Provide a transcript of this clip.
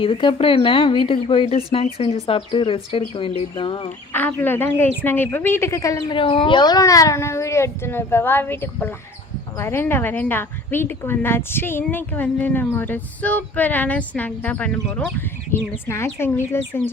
இதுக்கப்புறம் என்ன, வீட்டுக்கு போயிட்டு ஸ்நாக்ஸ் செஞ்சு சாப்பிட்டு ரெஸ்ட் எடுக்க வேண்டியது தான். அவ்வளோதான் கைஸ், நாங்கள் இப்போ வீட்டுக்கு கிளம்புறோம். எவ்வளோ நேரம்னா வீடியோ எடுத்துன்னு இப்போ வா வீட்டுக்கு போகலாம். வரேன்டா வரேன்டா. வீட்டுக்கு வந்தாச்சு. இன்றைக்கி வந்து நம்ம ஒரு சூப்பரான ஸ்நாக் தான் பண்ண போகிறோம். இந்த ஸ்நாக்ஸ் எங்கள் வீட்டில் செஞ்சு.